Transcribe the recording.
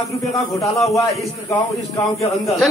रुपए का घोटाला हुआ इस गांव के अंदर।